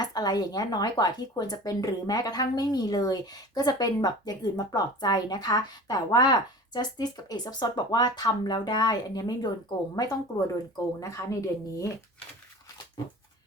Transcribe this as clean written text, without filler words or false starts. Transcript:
อะไรอย่างเงี้ยน้อยกว่าที่ควรจะเป็นหรือแม้กระทั่งไม่มีเลย ก็จะเป็นแบบอย่างอื่นมาปลอบใจนะคะ แต่ว่า Justice กับ Ace of Swords บอกว่าทำแล้วได้ อันนี้ไม่โดนโกง ไม่ต้องกลัวโดนโกงนะคะในเดือนนี้